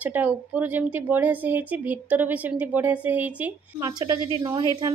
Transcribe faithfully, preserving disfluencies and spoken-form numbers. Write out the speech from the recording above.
ମାଛଟା ଉପରୁ ଯେମିତି ବଢ଼ିଆ ସେ ହେଇଛି, ଭିତରୁ ବି ସେମିତି ବଢ଼ିଆ ସେ ହେଇଛି। ମାଛଟା ଯଦି ନ ହେଇଥାନ୍ତା।